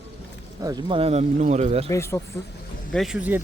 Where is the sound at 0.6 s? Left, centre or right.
Centre.